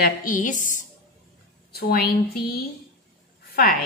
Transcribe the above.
That is 25.